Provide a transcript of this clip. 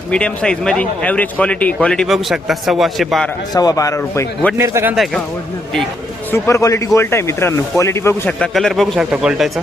Medium size मध्ये average quality. Quality बघू शकता. 125, 12.25 रुपये. वडनेरचा कांदा आहे का? ठीक. Super quality gold आहे मित्रांनो. क्वालिटी बघू शकता, कलर बघू शकता गोल्टाचा.